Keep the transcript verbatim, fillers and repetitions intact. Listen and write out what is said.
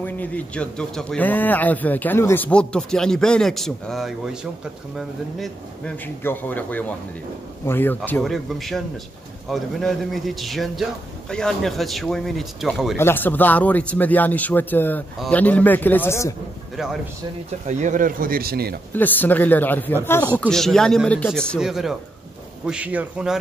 وين ذي جا الدفت أخويا. آه عافاك يعني وذي سبوط الدفت يعني باين اكسو. ايوا يسوم قد خمام ذا النيت ما يمشي يلقاو حوري أخويا محمد. وهي حوري بمشانس أو بنادم يتي تجاندا قياني خد شوي من يتتو حوري. على حسب ضروري تسمى يعني شوية آه يعني الماكلة تسه. راه عارف السنة قي غير خذير سنينه. لا السنة غير لا عارف يعني اخو كلشي يعني ملكات السوق. كلشي خونا.